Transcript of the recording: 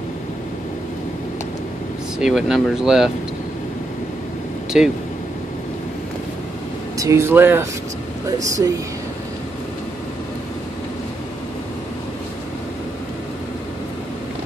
See what number's left. 2. Two's left. Let's see.